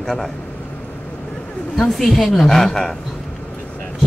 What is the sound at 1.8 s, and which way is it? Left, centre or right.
Speech, centre.